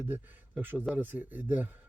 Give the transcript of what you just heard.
Так що зараз йде.